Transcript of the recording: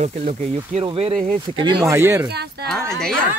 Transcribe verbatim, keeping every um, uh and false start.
Lo que, lo que yo quiero ver es ese que vimos ayer. Ah, el de ayer.